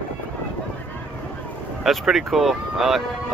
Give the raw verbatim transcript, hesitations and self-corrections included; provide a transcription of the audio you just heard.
That's pretty cool. I like.